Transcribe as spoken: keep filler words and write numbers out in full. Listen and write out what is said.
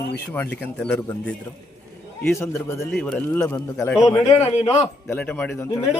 Wish ಮಾಡಲಿಕ್ಕೆ ಅಂತ ಎಲ್ಲರೂ ಬಂದಿದ್ದರು. ಈ ಸಂದರ್ಭದಲ್ಲಿ ಇವರೆಲ್ಲ ಬಂದು ಗಲಾಟೆ ಮಾಡಿದ್ರು. ಗಲಾಟೆ ಮಾಡಿದ್ದು ಅಂತ ಹೇಳಿದ್ರೆ.